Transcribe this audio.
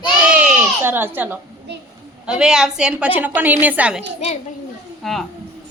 13. સરસ, ચલો હવે આવશે એને પછીનો કોણ? હિમેશ આવે. હા.